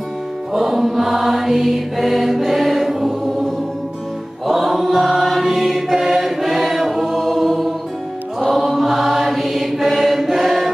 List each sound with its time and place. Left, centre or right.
0.5 s mantra: centre
4.5 s chant: centre